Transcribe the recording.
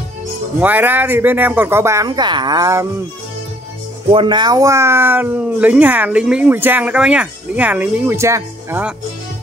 Ngoài ra thì bên em còn có bán cả quần áo lính Hàn, lính Mỹ ngụy trang nữa các bác nhá. Lính Hàn, lính Mỹ ngụy trang. Đó.